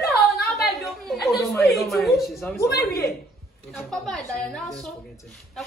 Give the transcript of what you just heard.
Na wobɛdwo. Ɛnti sukuu yi ti wo wobɛwie. Ɛkɔ ba da yɛn aso.